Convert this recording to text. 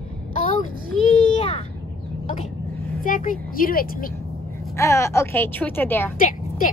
Oh, yeah. Okay, Zachary, you do it to me. Okay, truth or dare? Dare.